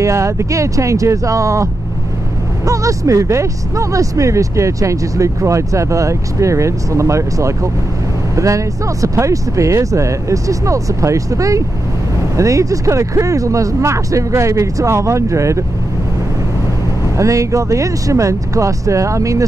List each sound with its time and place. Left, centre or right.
0.0 s speech: right
17.2 s speech: right